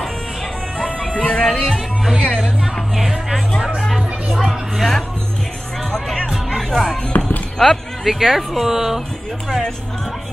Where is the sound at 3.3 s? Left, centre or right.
Centre.